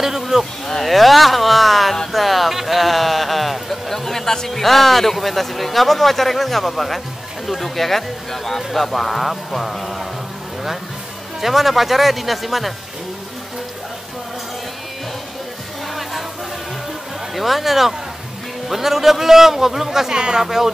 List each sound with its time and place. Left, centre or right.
0.3 s speech: right
0.8 s speech: centre
3.9 s speech: centre
11.4 s speech: centre
16.0 s music: centre
17.4 s a man's voice: centre
20.2 s speech: right
20.4 s a man's voice: centre